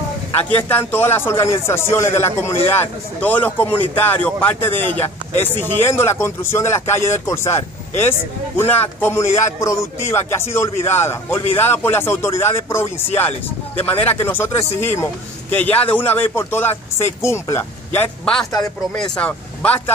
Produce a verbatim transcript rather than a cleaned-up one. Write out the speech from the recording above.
Aquí están todas las organizaciones de la comunidad, todos los comunitarios, parte de ellas, exigiendo la construcción de las calles del Corsar. Es una comunidad productiva que ha sido olvidada, olvidada por las autoridades provinciales. De manera que nosotros exigimos que ya de una vez por todas se cumpla. Ya basta de promesa, basta.